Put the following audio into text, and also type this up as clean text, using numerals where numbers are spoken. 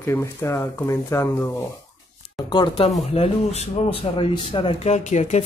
Que me está comentando. Cortamos la luz, vamos a revisar acá que acá.